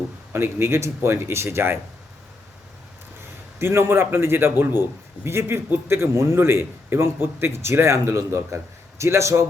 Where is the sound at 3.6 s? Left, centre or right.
Right.